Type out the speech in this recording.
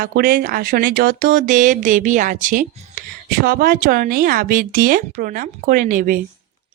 ঠাকুরের আসনে যত দেব দেবী আছে সবার চরণেই আবির দিয়ে প্রণাম করে নেবে।